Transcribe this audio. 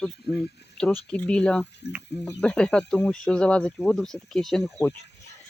Тут трошки біля берега, тому що залазить у воду все-таки я ще не хочу.